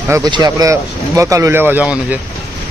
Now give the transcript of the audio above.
હવે પછી આપણે બકાલું લેવા જવાનું છે.